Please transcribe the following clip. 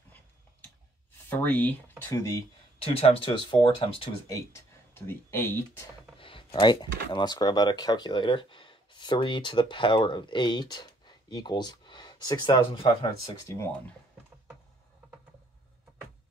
3 to the 2 times 2 is 4 times 2 is 8. To the 8, right? And let's grab out a calculator. 3 to the power of 8 equals 6,561.